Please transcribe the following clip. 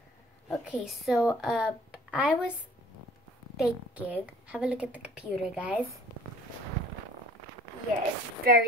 Okay, so I was thinking, have a look at the computer, guys. Yeah, it's very